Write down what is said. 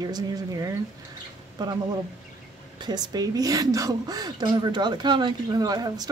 Years and years and years. But I'm a little piss baby and don't ever draw the comic, even though I have